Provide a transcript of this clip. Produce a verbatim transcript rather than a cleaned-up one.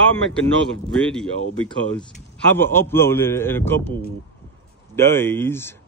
I'll make another video because I haven't uploaded it in a couple days.